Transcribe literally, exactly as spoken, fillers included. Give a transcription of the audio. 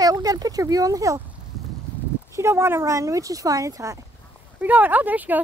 We'll get a picture of you on the hill. She don't want to run, which is fine. It's hot. We're going. Oh, there she goes.